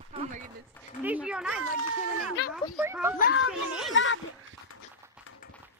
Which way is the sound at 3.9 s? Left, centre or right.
Left.